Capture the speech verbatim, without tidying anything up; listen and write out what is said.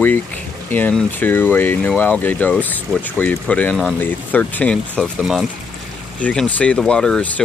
Week into a Nualgi dose, which we put in on the thirteenth of the month. As you can see, the water is still